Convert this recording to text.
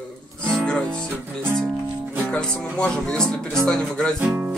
Сыграть все вместе. Мне кажется, мы можем, если перестанем играть.